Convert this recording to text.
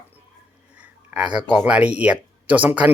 ก็กรอกรายละเอียดโจทย์สำคัญ